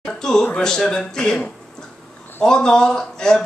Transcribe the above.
2 verse 17, honor.